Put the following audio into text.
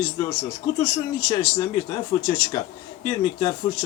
İzliyorsunuz. Kutusunun içerisinden bir tane fırça çıkar. Bir miktar fırça.